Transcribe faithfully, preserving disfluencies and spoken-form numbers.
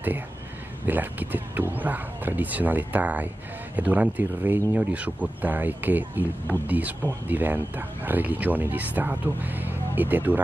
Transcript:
Dell'architettura tradizionale Thai. È durante il regno di Sukhothai che il buddismo diventa religione di Stato ed è durante